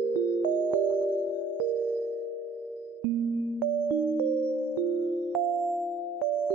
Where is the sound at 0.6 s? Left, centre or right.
Right.